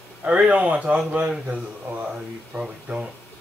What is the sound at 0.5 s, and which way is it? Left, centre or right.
Speech, right.